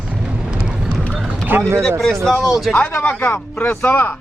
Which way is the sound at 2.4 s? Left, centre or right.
Centre.